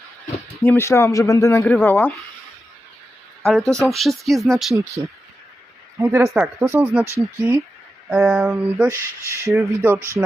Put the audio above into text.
Nie myślałam, że będę nagrywała, ale to są wszystkie znaczniki. I teraz tak, to są znaczniki dość widoczne.